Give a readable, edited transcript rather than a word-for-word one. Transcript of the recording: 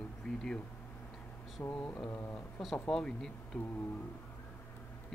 Video. So first of all, we need to